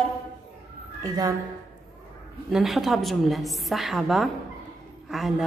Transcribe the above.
إذا بدنا نحطها بجملة، سحب على.